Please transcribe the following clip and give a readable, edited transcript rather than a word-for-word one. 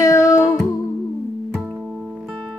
You.